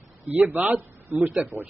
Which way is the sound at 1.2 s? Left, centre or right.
Right.